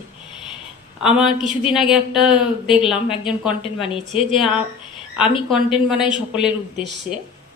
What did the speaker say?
আমার কিছুদিন আগে একটা দেখলাম একজন কন্টেন্ট বানিয়েছে যে আমি কন্টেন্ট বানাই সকলের উদ্দেশ্যে।